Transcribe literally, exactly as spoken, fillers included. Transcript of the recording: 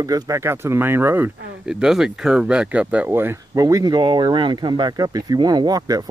It goes back out to the main road. Oh. It doesn't curve back up that way. But we can go all the way around and come back up if you want to walk that far.